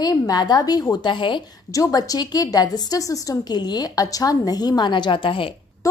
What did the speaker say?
मैदा भी होता है जो बच्चे के डाइजेस्टिव सिस्टम के लिए अच्छा नहीं माना जाता है। तो